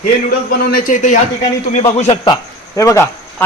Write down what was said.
हे नूडल्स बनवण्याचे इथे ह्या ठिकाणी तुम्ही बघू शकता. हे बघा.